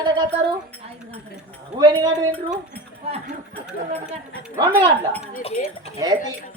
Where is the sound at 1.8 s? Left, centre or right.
Centre.